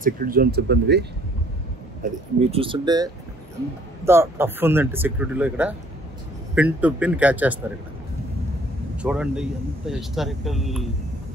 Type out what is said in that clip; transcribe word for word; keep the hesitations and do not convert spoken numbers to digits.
Security zone సిబ్బందివి. అది మీరు చూస్తుంటే ఎంత టఫ్ ఉందంటే సెక్యూరిటీలో ఇక్కడ pin to pin catch చేస్తున్నారు. ఇక్కడ చూడండి ఎంత హిస్టారికల్.